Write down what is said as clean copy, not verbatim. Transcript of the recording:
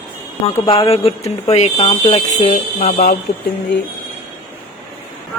మాకు బాగా గుర్తుండిపోయే కాంప్లెక్స్ మా బాబు పుట్టింది.